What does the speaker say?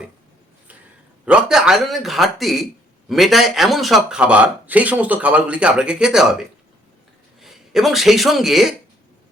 রক্তে আয়রনের ঘাটতি মেটায় এমন সব খাবার, সেই সমস্ত খাবারগুলিকে আপনাকে খেতে হবে এবং সেই সঙ্গে।